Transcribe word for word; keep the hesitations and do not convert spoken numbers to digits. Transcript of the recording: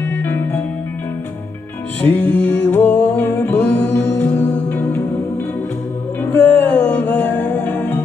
She wore blue velvet.